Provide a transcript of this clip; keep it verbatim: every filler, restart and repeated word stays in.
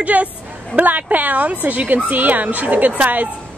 Gorgeous black pounds, as you can see. Um, she's a good size.